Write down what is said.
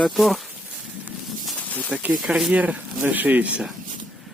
Торф. І такий кар'єр лишився.